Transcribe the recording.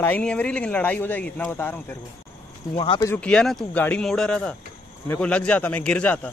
लड़ाई नहीं है मेरी, लेकिन लड़ाई हो जाएगी, इतना बता रहा हूँ तेरे को। तू वहाँ पे जो किया ना, तू गाड़ी मोड़ रहा था, मेरे को लग जाता, मैं गिर जाता।